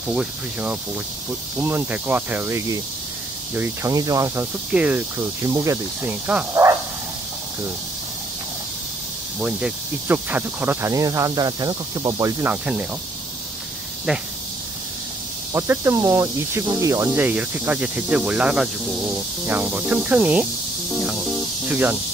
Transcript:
보고 싶으시면 보면 될 것 같아요. 여기 경의중앙선 숲길 그 길목에도 있으니까 그 뭐 이제 이쪽 자주 걸어 다니는 사람들한테는 그렇게 뭐 멀진 않겠네요. 네. 어쨌든 뭐 이 시국이 언제 이렇게까지 될지 몰라가지고 그냥 뭐 틈틈이 그냥 주변.